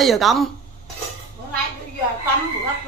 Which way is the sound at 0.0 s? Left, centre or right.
Centre.